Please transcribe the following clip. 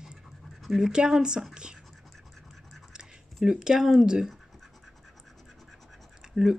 Le 45, le 42, le